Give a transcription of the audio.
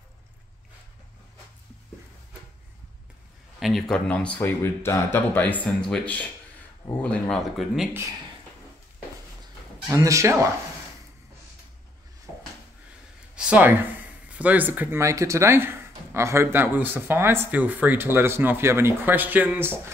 And you've got an ensuite with double basins, which are all in rather good nick. And the shower. So, for those that couldn't make it today, I hope that will suffice. Feel free to let us know if you have any questions.